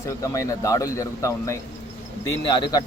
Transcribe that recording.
పాశవికమైన దాడులు జరుగుతూ ఉన్నాయి. దీన్ని అరికట్ట.